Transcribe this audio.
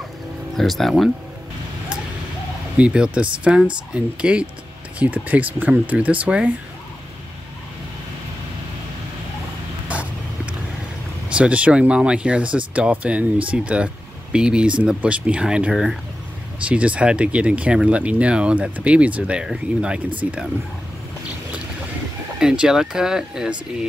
There's that one. We built this fence and gate to keep the pigs from coming through this way. So just showing Mama here, this is Dolphin, and you see the babies in the bush behind her. She just had to get in camera and let me know that the babies are there, even though I can see them. Angelica is a